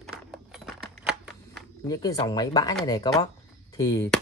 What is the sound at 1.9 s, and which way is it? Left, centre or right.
Speech, centre.